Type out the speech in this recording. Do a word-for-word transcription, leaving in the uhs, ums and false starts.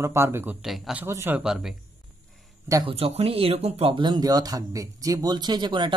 পারবে করতে, আশা করছি সবাই পারবে। দেখো, যখনই এরকম প্রবলেম দেওয়া থাকবে যে বলছে যে কোনো একটা।